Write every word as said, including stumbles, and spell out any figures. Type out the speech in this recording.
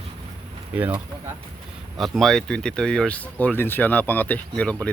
Ayan o. At may twenty-two years old din siya na pangati. Meron pa dito.